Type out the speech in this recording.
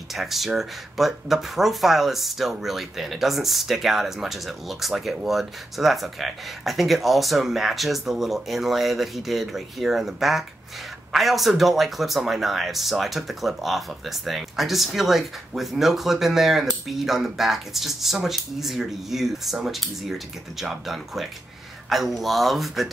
Texture, but the profile is still really thin. It doesn't stick out as much as it looks like it would, so that's okay. I think it also matches the little inlay that he did right here on the back. I also don't like clips on my knives, so I took the clip off of this thing. I just feel like with no clip in there and the bead on the back, it's just so much easier to use, so much easier to get the job done quick. I love the